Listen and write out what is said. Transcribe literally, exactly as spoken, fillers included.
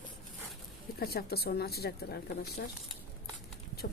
Birkaç hafta sonra açacaktır arkadaşlar. Çok